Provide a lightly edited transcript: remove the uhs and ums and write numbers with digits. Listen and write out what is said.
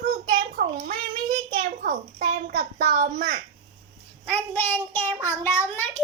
คือเกมของแม่ไม่ใช่เกมของแตมกับตอมอ่ะ มันเป็นเกมของเรามาก